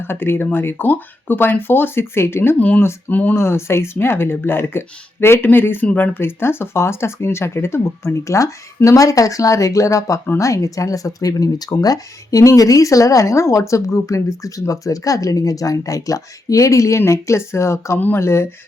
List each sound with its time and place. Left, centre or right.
0.0 s speech: left
2.6 s speech: left
3.3 s speech: left